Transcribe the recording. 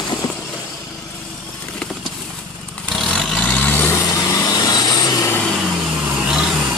(no speech)